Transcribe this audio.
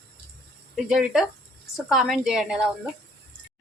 Result. So comment చేయండి ఎలా ఉందో.